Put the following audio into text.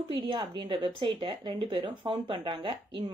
பீடியா அப்படின்ற வெப்சைட்டை ரெண்டு பேரும் ஃபவுண்ட் பண்றாங்க இன்.